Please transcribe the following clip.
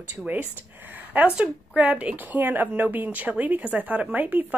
To waste. I also grabbed a can of no bean chili because I thought it might be fun.